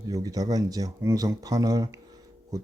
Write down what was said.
여기다가 이제 홍성판을.